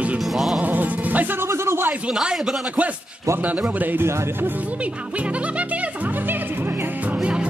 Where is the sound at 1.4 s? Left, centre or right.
Right.